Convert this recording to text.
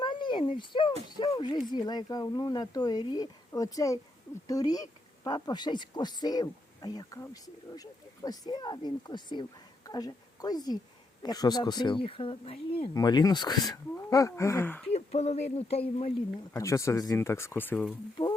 Маліни, все, все вже з'їла. Я кажу, ну на той рік, оцей торік папа щось косив. А я кажу, Сережа, не косив, а він косив. Каже, козі. Як Що вона скосив? приїхала, малину. Маліну скосив? Боже, пів половину тієї маліни. А чого це він так скосив? Бо